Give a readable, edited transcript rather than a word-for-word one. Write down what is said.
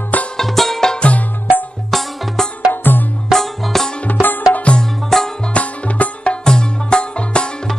(no speech)